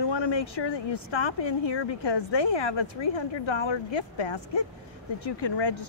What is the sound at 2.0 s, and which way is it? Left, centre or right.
Speech, left.